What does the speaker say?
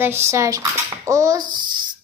Arkadaşlar o.